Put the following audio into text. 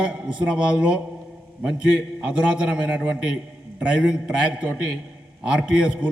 హుస్నాబాద్లో మంచి అధునాతనమైనటువంటి driving track తోటి RTA school.